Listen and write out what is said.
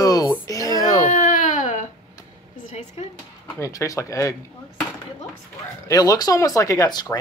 Ew. Does it taste good? I mean, it tastes like egg. It looks gross. It looks almost like it got scrambled.